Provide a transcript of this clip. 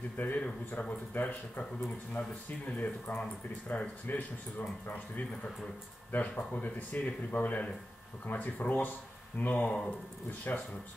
Доверие, вы будете работать дальше. Как вы думаете, надо сильно ли эту команду перестраивать к следующему сезону? Потому что видно, как вы даже по ходу этой серии прибавляли. Локомотив рос, но сейчас уже